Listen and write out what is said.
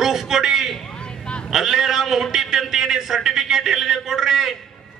Proof ಕೊಡಿ. ಅಲ್ಲೇ ರಾಮ ಹುಟ್ಟಿದ್ದಂತ ಏನೇ ಸರ್ಟಿಫಿಕೇಟ್ ಎಲ್ಲಿದೆ ಕೊಡ್ರಿ.